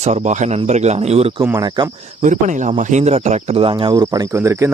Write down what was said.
சார்பாக நண்பர்கள் அனைவருக்கும் வணக்கம். விற்பனையில் மஹேந்திரா டிராக்டர் தாங்க விற்பனைக்கு வந்திருக்கு.